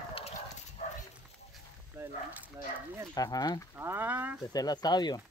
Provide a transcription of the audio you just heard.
La de la miel. Ajá. Ah. Ese es la sabio.